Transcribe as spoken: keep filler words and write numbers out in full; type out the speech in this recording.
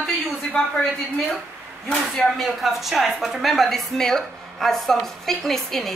To use evaporated milk, use your milk of choice. But remember, this milk has some thickness in it.